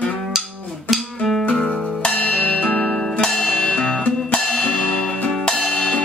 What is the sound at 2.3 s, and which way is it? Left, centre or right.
Music, left.